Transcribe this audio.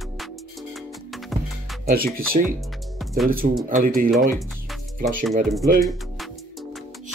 As you can see, the little LED lights flashing red and blue.